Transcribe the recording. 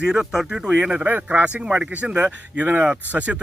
032 ಏನೈತ್ರ crossing ಮಾಡಿಕಿಸಿಂದ ಇದನ್ನ ಸಸಿ.